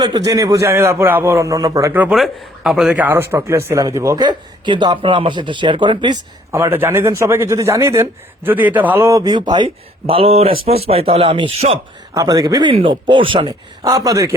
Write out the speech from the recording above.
একটু জেনে বুঝে আমি তারপরে আবার অন্য অন্য প্রোডাক্টের উপরে আপনাদেরকে আরো stock clear sell আমি দিব, ওকে? কিন্তু আপনারা আমার সাথে শেয়ার করেন প্লিজ, আমার এটা জানিয়ে দেন সবাইকে। যদি জানিয়ে দেন, যদি এটা ভালো ভিউ পাই, ভালো রেসপন্স পাই, তাহলে আমি সব আপনাদেরকে বিভিন্ন পোর্শনে আপনাদেরকে।